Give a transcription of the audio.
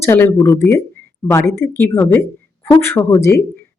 চালের গুঁড়ো দিয়ে বাড়িতে কিভাবে খুব সহজেই